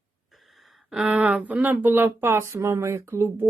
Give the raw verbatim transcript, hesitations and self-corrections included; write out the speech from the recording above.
Вона була пасмами клубочками.